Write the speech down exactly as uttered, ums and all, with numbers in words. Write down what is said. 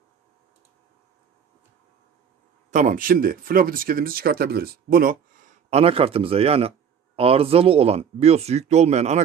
Tamam, şimdi floppy disketimizi çıkartabiliriz. Bunu anakartımıza, yani arızalı olan, BIOS yüklü olmayan ana